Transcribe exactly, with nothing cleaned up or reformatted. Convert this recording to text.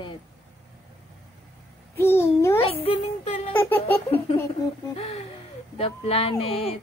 Venus. Ay, galing talaga. The planet.